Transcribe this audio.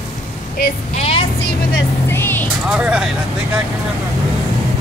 It's Assy with a C. All right, I think I can remember.